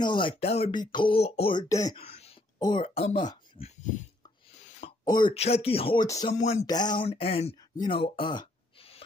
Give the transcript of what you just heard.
Like that would be cool. Or Chucky holds someone down and, you know,